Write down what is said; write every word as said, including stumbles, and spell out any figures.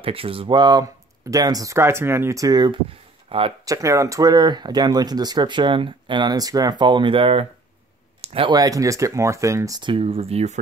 Pictures as well. Again, subscribe to me on YouTube. Uh, check me out on Twitter. Again, link in description. And on Instagram, follow me there. That way I can just get more things to review for